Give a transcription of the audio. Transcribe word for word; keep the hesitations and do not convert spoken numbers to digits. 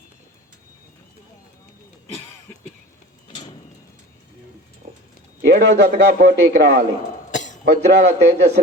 ఏడో జతగా పోటీకి రావాలి. వజ్రాల తేజస్వి.